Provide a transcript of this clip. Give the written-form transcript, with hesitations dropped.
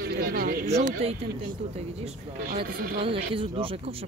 Te dwa, żółty i ten tutaj, widzisz? Ale to są dwa takie duże kosze.